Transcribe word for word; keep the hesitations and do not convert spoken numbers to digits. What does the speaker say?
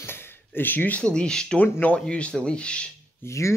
Is use the leash. Don't not use the leash. Use